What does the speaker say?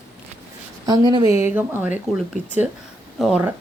അങ്ങനെ വേഗം അവരെ കുളിപ്പിച്ച്.